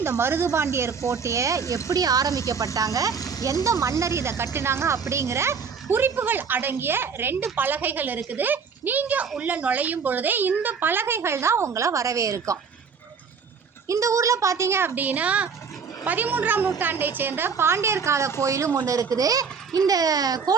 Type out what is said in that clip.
இந்த மருதுபாண்டியர் கோட்டையை எப்படி ஆரம்பிக்கப்பட்டாங்க, எந்த மன்னர் இதை கட்டினாங்க அப்படிங்கிற குறிப்புகள் அடங்கிய 2 பலகைகள் இருக்குது. நீங்கள் உள்ள நுழையும் பொழுதே இந்த பலகைகள் தான் உங்களை வரவேற்கும். இந்த ஊரில் பார்த்தீங்க அப்படின்னா 13ஆம் நூற்றாண்டை சேர்ந்த பாண்டியர் கால கோயிலும் ஒன்று இருக்குது. இந்த.